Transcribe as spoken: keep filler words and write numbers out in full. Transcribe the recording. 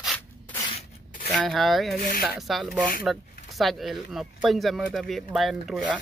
កាយហើយហើយយើងដាក់សាកល្បងដឹកខ្សាច់ឲ្យមកពេញសាមើលថាវាបែនរួចអត់។